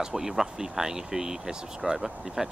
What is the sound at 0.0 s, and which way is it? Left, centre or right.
Speech, centre.